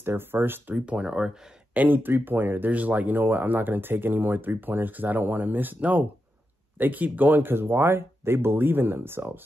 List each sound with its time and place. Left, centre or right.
0.0 s speech: right
0.7 s speech: right
1.7 s speech: right